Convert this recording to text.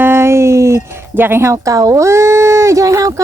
ยอยากให้เฮาเก่าเอ้ยอยากให้เฮาเก่า